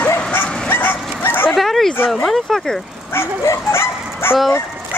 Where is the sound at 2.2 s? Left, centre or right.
Centre.